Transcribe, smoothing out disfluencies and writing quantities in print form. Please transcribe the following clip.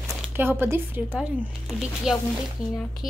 Que é roupa de frio, tá, gente? E algum biquíni aqui.